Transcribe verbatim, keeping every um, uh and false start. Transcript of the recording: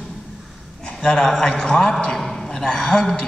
That I, I grabbed him and I hugged him.